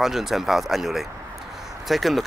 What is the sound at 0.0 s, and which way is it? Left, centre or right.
Speech, centre.